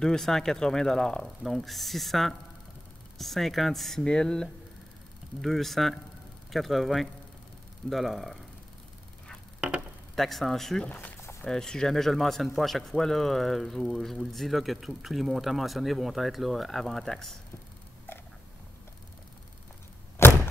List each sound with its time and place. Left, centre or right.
0.0 s a man's voice: centre
9.6 s speech: centre
10.1 s a man's voice: centre
10.9 s speech: left
11.4 s a man's voice: centre
20.2 s a sound: left